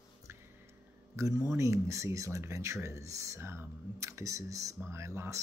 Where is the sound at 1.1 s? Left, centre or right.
Right.